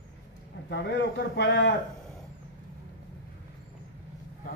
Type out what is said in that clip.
चालू लवकर पळत.